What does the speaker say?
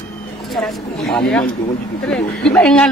Mamu man jo wondi du. Di ɓay ngal.